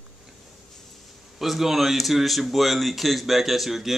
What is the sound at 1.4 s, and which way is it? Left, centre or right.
A man's voice, centre.